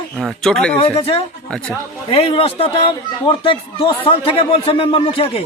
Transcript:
হ্যাঁ, চোট লেগেছে। হয়ে গেছে। আচ্ছা। এই রাস্তাটা প্রত্যেক 10 সাল থেকে বলছে মেম্বার মুখিয়াকে।